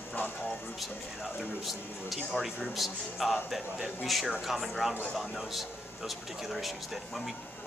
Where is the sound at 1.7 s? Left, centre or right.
Centre.